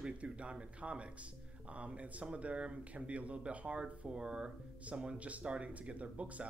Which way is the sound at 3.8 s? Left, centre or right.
Right.